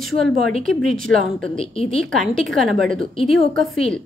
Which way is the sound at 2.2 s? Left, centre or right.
Centre.